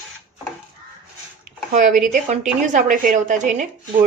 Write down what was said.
હવે આવી રીતે કન્ટિન્યુઅસ આપણે ફેરવતા જઈને ગોળ.